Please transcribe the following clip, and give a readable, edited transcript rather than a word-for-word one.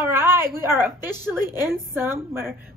All right, we are officially in summer.